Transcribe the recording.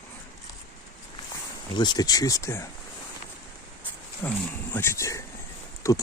Листя чисте. Значить, тут.